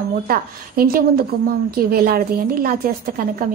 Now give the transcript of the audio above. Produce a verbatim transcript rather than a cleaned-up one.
మూట ఇంటి ముందు గుమ్మంకి వేలాడదీయండి. ఇలా చేస్తే కనుక.